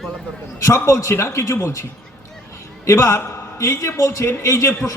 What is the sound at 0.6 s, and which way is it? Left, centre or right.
A man's voice, left.